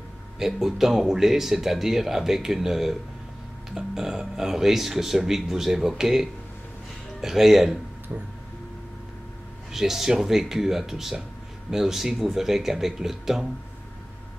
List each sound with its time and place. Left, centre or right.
0.4 s speech: centre
8.1 s speech: right
9.7 s speech: centre